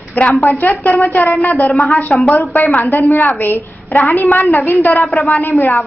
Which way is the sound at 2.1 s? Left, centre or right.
Centre.